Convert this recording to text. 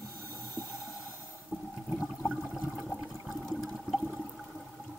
(no speech)